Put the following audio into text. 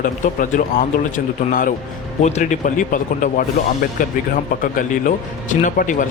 ప్రజలు ఆందోళన చెందుతున్నారు. పోతిరెడ్డిపల్లి 11వ వార్డులో అంబేద్కర్ విగ్రహం పక్క గల్లీలో చిన్నపాటి